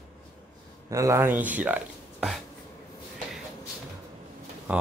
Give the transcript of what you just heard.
要拉你起来，哎。